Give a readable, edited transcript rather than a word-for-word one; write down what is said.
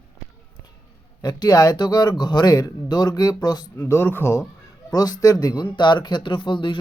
একটি আয়তকার ঘরের দৈর্ঘ্য প্রস্থের দ্বিগুণ, তার ক্ষেত্রফল 200।